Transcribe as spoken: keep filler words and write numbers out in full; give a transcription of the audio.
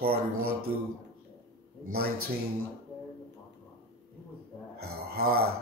Party one through nineteen. How high.